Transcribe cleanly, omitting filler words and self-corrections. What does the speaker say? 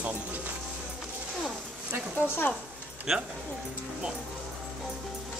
Van. Ja, lekker. Wel gaaf. Ja? Mooi.